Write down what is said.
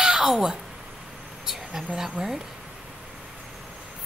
Ow! Do you remember that word?